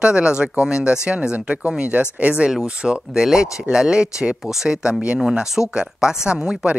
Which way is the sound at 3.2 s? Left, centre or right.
Centre.